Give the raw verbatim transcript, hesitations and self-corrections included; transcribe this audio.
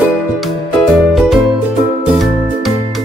(no speech)